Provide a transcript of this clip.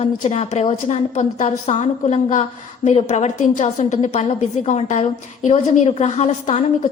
సంబంధించిన ప్రయోజనాన్ని పొందుతారు. సానుకూలంగా మీరు ప్రవర్తించాల్సి ఉంటుంది. పనిలో బిజీగా ఉంటారు. ఈరోజు మీరు గ్రహాల స్థానం మీకు